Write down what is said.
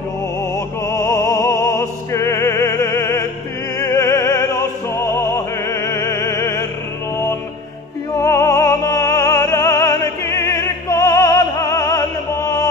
Joka askelet tiedossa Herran, ja määrän kirkkaan hän.